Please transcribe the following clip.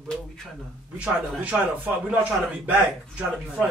Bro. We trying to. We trying to front. We're not trying to be back. We trying to be front.